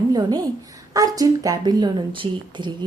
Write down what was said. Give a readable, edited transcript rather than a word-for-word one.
లోనే అర్జున్ క్యాబిన్లో నుంచి తిరిగి.